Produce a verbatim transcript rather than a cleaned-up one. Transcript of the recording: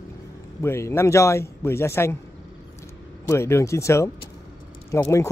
Bưởi Năm Roi, bưởi da xanh, bưởi đường chín sớm. Ngọc Minh.